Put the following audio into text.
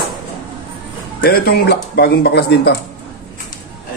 Pero itong black, bagong baklas din to.